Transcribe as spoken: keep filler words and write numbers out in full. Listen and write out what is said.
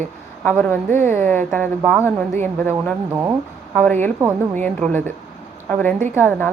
அவர் வந்து தனது பாகன் வந்து என்பதை உணர்ந்தும் அவரை எழுப்ப வந்து முயன்றுள்ளது. அவர் எந்திரிக்காதனால.